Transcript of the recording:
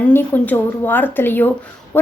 தண்ணி கொஞ்சம் ஒரு வாரத்துலேயோ.